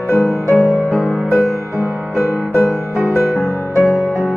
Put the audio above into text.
(no speech)